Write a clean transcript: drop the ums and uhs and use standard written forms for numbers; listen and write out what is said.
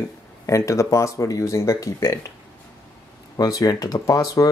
Enter the password using the keypad. Once you enter the password,